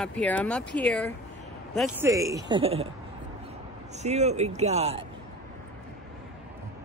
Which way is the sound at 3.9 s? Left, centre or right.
Centre.